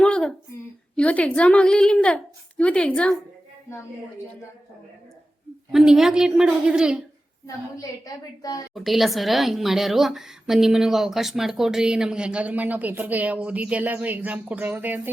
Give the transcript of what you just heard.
ಒಳಗೆ ಇವತ್ತು ಎಕ್ಸಾಮ್ ಆಗ್ಲಿಲ್ಲ ನಿಮ್ದು? ಇವತ್ತು ಎಕ್ಸಾಮ್ ಮತ್ತು ನೀವು ಯಾಕೆ ಲೇಟ್ ಮಾಡಿ ಹೋಗಿದ್ರಿ? ನಮಗ್ ಲೇಟ ಬಿಡ್ತಾ. ಕೊಟ್ಟಿಲ್ಲ ಸರ್, ಹಿಂಗೆ ಮಾಡ್ಯಾರು. ಮತ್ತು ನಿಮ್ಮನಿಗೆ ಅವಕಾಶ ಮಾಡಿಕೊಡ್ರಿ ನಮ್ಗೆ, ಹೆಂಗಾದ್ರೂ ಮಾಡಿ ನಾವು ಪೇಪರ್ಗೆ ಓದಿದ್ದೆಲ್ಲ ಎಕ್ಸಾಮ್ ಕೊಡ್ರೋದೆ ಅಂತ.